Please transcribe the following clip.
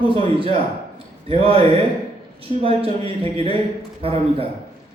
참고서이자 대화의 출발점이 되기를 바랍니다.